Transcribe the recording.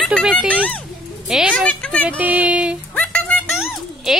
बेटी, ए बेटी, ए।